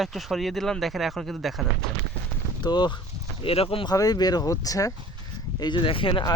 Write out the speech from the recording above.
একটু সরিয়ে দিলাম, দেখেন এখন কিন্তু দেখা যাচ্ছে। তো এরকমভাবেই বের হচ্ছে। এই যে দেখেন।